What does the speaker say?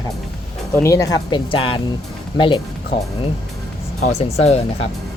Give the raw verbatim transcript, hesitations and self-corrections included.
ครับ ตัวนี้นะครับเป็นจานแม่เหล็กของ All Sensor นะครับ